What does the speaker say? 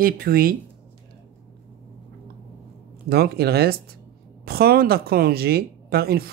Et puis, donc il reste prendre congé par une.